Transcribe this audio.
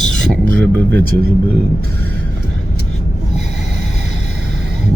Żeby, wiecie, żeby.